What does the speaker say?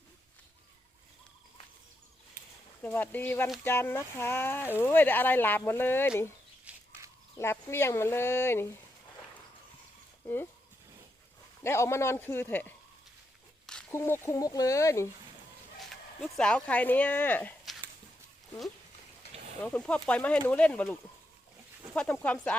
สวัสดีวันจันทร์นะคะโอ้ยได้อะไรหลับหมดเลยนี่ หลับเกลี้ยงหมดเลยนี่ หือ ได้ออกมานอนคือเถอะ คุ้งมุกคุ้งมุกเลยนี่ ลูกสาวใครเนี่ย หือ อ๋อคุณพ่อปล่อยมาให้หนูเล่นบ่ลูก คุณพ่อทำความสะอาด